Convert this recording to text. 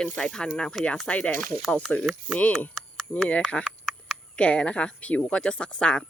เป็นสายพันธุ์นางพญาไส้แดงหงเป่าสือนี่ นี่นะคะ แก่นะคะ ผิวก็จะสักๆ